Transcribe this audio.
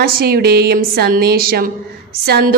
പ്രത്യാശയുടെയും സന്ദേശം.